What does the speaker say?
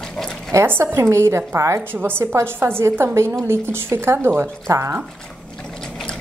Essa primeira parte você pode fazer também no liquidificador, tá?